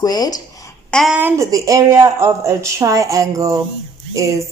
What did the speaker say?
Squared, and the area of a triangle is